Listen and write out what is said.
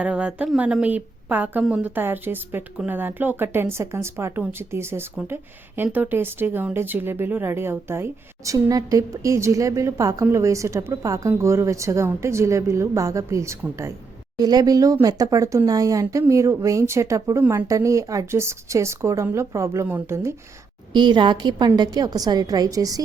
తర్వాత మనం ఈ పాకం ముందు తయారు చేసి పెట్టుకున్న దాంట్లో ఒక 10 సెకండ్స్ పాటు ఉంచి తీసేసుకుంటే ఎంతో టేస్టీగా ఉండే జిలేబీలు రెడీ అవుతాయి. చిన్న టిప్, ఈ జిలేబీలు పాకంలో వేసేటప్పుడు పాకం గోరువెచ్చగా ఉంటే జిలేబీలు బాగా పీల్చుకుంటాయి. జిలేబీలు మెత్తపడుతున్నాయి అంటే మీరు వేయించేటప్పుడు మంటని అడ్జస్ట్ చేసుకోవడంలో ప్రాబ్లం ఉంటుంది. ఈ రాఖీ పండక్కి ఒకసారి ట్రై చేసి.